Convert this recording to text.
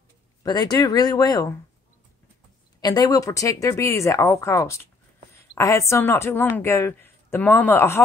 But they do really well. And they will protect their biddies at all cost. I had some not too long ago. The mama, a